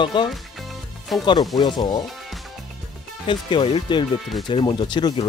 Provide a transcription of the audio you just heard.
성과를 보여서 켄스케와 1대1 배틀을 제일 먼저 치르기로.